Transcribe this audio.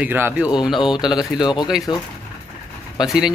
Ay, grabe, oo na oo talaga si Loco, guys, oh. Pansinin.